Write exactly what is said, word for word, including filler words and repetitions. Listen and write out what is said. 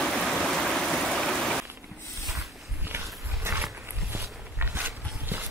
(no speech)